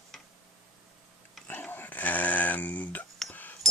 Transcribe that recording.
And